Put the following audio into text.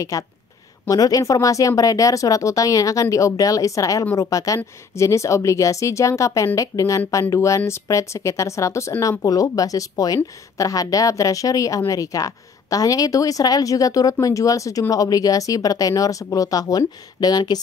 Serikat. Menurut informasi yang beredar, surat utang yang akan diobral Israel merupakan jenis obligasi jangka pendek dengan panduan spread sekitar 160 basis point terhadap Treasury Amerika. Tak hanya itu, Israel juga turut menjual sejumlah obligasi bertenor 10 tahun dengan kisaran